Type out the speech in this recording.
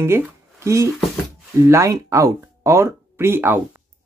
कि line out और pre out.